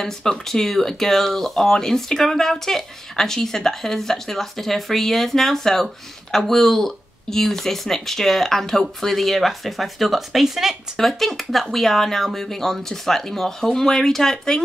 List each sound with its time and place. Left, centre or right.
0.0 s speech: centre
11.0 s speech: centre